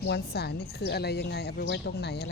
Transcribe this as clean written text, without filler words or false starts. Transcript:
มวลสารนี่คืออะไรยังไงเอาไปไว้ตรงไหนอะไร